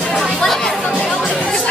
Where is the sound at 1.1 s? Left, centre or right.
Centre.